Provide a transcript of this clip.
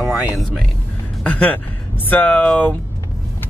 Lion's mane. So.